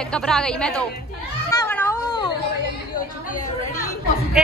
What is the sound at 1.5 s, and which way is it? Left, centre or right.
Cat, centre.